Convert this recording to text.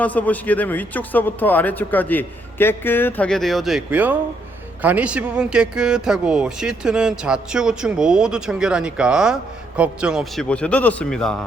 와서 보시게 되면 위쪽서부터 아래쪽까지 깨끗하게 되어져 있고요. 가니쉬 부분 깨끗하고 시트는 좌측 우측 모두 청결하니까 걱정 없이 보셔도 좋습니다.